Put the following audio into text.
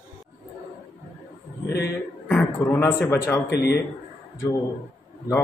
ये कोरोना से बचाव के लिए जो।